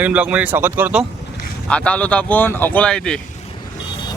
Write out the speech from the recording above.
नवीन ब्लॉगमध्ये स्वागत करतो. आता आलो होतो आपण अकोला येथे.